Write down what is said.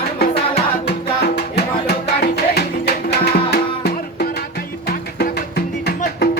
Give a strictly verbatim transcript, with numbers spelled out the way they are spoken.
మసాలా గుట్కా, యమలోకానికే ఇది జట్కా. ఆరు పరాకై పాకెట్లకొచ్చింది విమల్.